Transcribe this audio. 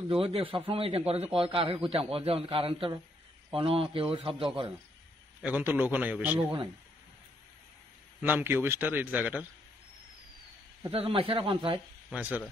সবসময় এটা করে যে কারেন্ট করতাম, কারেন্টের কোনো কেউ শব্দ করে না। এখন তো লোকও নাই অফিসে। লোক নাই। নাম কি অফিসটার, এই জায়গাটার? এটা তো মাইসারা পঞ্চায়েত। মাইসারা।